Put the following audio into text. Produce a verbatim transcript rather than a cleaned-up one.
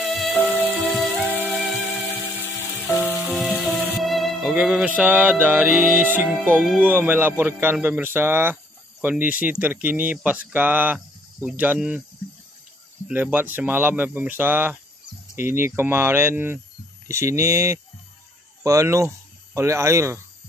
Oke pemirsa, dari Singkowu melaporkan pemirsa kondisi terkini pasca hujan lebat semalam ya pemirsa. Ini kemarin di sini penuh oleh air.